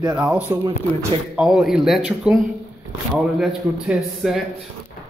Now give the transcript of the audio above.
That I also went through and checked all electrical test set.